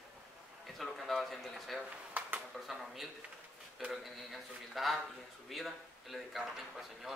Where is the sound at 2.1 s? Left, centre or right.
Right.